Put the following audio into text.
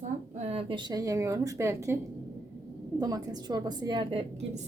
Bir şey yemiyormuş. Belki domates çorbası yerde gibisi.